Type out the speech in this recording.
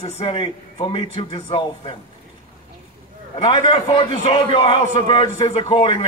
Necessary for me to dissolve them. And I therefore dissolve your House of Burgesses accordingly.